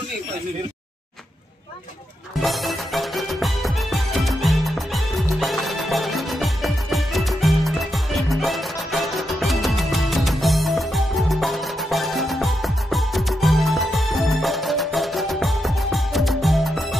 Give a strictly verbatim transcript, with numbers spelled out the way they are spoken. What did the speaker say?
(no speech)